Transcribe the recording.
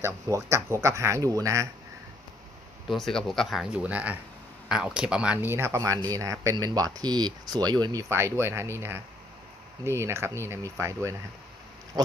แต่หัวกลับหัวกลับหางอยู่นะฮะ ตัวหนังสือกับหัวกลับหางอยู่นะอ่ะโอเคประมาณนี้นะประมาณนี้นะเป็นเมนบอร์ดที่สวยอยู่มีไฟด้วยนะนี่นะฮะ นี่นะครับนี่นะมีไฟด้วยนะฮะ